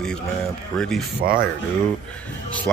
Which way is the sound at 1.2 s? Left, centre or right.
Right.